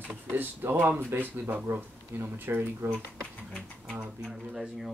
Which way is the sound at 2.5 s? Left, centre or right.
Right.